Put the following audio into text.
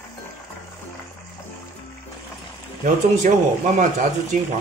调中小火，慢慢炸至金黄。